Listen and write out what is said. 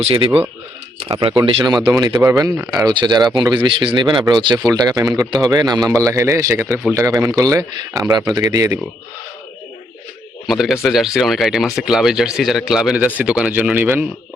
পৌঁছিয়ে দিব। আপনার কন্ডিশনের মাধ্যমে নিতে পারবেন। আর হচ্ছে যারা 15 পিস 20 পিস নেবেন, আপনারা হচ্ছে ফুল টাকা পেমেন্ট করতে হবে। নাম নাম্বার লেখাইলে সেক্ষেত্রে ফুল টাকা পেমেন্ট করলে আমরা আপনাদেরকে দিয়ে দিব। আমাদের কাছে জার্সির অনেক আইটেম আছে, ক্লাবের জার্সি, যারা ক্লাবের জার্সি দোকানের জন্য নেবেন।